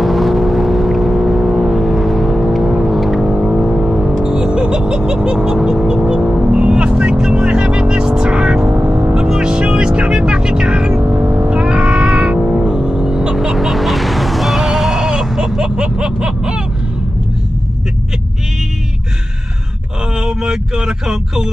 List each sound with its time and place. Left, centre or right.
0.0 s vehicle: centre
3.2 s vehicle: centre
4.2 s music: centre
5.7 s vehicle: centre
6.2 s car: centre
6.6 s vehicle: right
9.1 s music: centre
11.0 s vehicle: right
11.4 s vehicle: right
13.6 s music: centre; by 16.6 s right
20.2 s a sound: centre